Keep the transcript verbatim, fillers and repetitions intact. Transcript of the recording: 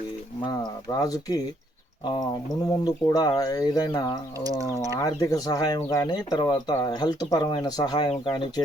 మా రాజుకి మునుముందు కూడా ఏదైనా ఆర్థిక సహాయం కానీ, తర్వాత హెల్త్ పరమైన సహాయం కానీ.